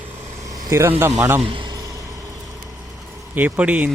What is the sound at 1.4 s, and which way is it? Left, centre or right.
Speech, right.